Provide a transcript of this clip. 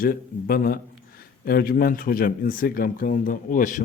Bana Ercüment Hocam Instagram kanalından ulaşın.